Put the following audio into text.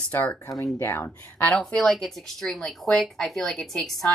Start coming down. I don't feel like it's extremely quick. I feel like it takes time.